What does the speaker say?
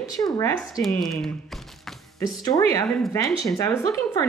Interesting. The story of inventions. I was looking for an